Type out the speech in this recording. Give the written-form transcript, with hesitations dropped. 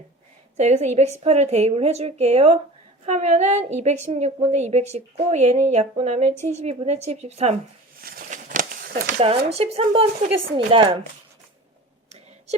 자, 여기서 218을 대입을 해줄게요. 하면은 216분의 219, 얘는 약분하면 72분의 73. 자, 그 다음 13번 풀겠습니다.